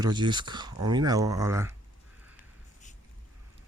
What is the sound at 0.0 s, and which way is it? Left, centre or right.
Speech, centre.